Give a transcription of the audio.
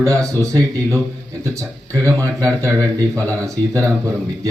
కూడా సొసైటీలో ఎంత చక్కగా మాట్లాడతాడండి ఫలానా సీతారాంపురం.